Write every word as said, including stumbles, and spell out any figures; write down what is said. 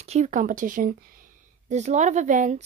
Cube competition. There's a lot of events.